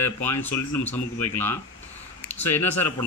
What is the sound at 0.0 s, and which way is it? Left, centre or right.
Speech, centre.